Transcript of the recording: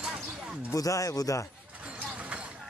ٻڌائي ٻڌائي.